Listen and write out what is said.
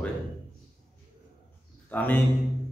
তা আমি।